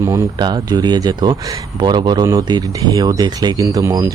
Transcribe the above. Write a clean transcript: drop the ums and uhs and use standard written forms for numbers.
মনটা জুড়িয়ে যেত। বড় বড় নদীর ঢেউ দেখলে কিন্তু মন।